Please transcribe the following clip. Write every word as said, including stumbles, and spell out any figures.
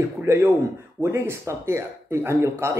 كل يوم، ولا يستطيع يعني القارئ.